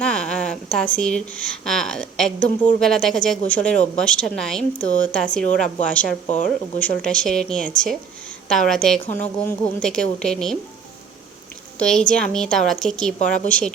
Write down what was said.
না, তাসির একদম ভোরবেলা দেখা যায় গোসলের অভ্যাসটা নাই, তো তাসির ওর আব্বু আসার পর গোসলটা সেরে নিয়েছে। তাওরাতে এখনও ঘুম থেকে উঠেনি। তো এই যে আমি তাওরাতকে কী পড়াবো সেটা।